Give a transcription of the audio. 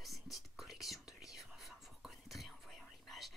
C'est une petite collection de livres, enfin vous reconnaîtrez en voyant l'image.